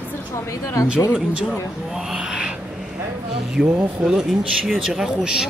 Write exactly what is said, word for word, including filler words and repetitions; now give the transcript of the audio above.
اینجا رو اینجا رو یا خدا، این چیه؟ چقدر.